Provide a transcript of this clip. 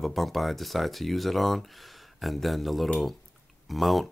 Bump I decide to use it on, and then the little mount.